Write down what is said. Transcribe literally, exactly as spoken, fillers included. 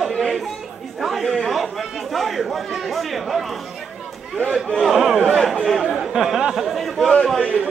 He's tired, bro. He's tired. Finish him. Good, David. Good, David. Good, David.